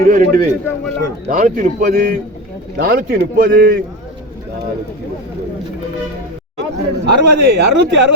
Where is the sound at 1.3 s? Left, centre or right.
Right.